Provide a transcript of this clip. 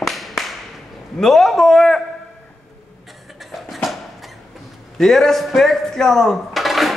Nochmal! Hier Respekt, Kleiner!